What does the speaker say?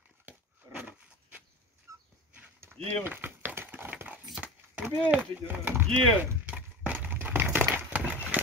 Девочка. Уменьшите, где?